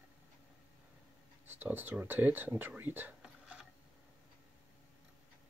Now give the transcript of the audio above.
It starts to rotate and to read.